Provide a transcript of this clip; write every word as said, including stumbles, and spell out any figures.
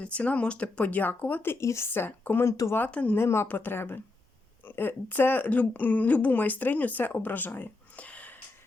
Ціна, можете подякувати і все. Коментувати нема потреби. Це люб, любу майстриню це ображає.